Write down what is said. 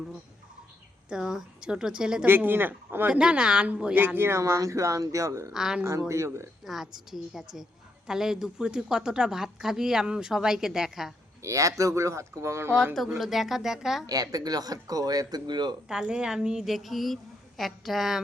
তো ছোট ছেলে তো দেখি না আমার। না না, আনবো। দেখি না, মাংস আনতে হবে। আনবো। আনতেই হবে। আচ্ছা ঠিক আছে, তাহলে দুপুরে তুই কতটা ভাত খাবি সবাইকে দেখা। এতগুলো ভাত খাবো আমার। কতগুলো দেখা দেখা। এতগুলো ভাত খাবো, এতগুলো। তাহলে আমি দেখি একটা।